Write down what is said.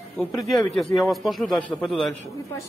Ну, предъявите, если я вас пошлю дальше, то пойду дальше.